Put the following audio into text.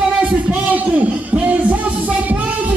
Nesse palco, com os vossos aplausos.